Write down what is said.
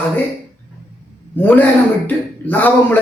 ஆகவே மூலதனமிட்டு லாபம்.